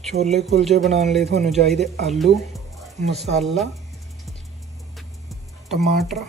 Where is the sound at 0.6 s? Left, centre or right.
Centre.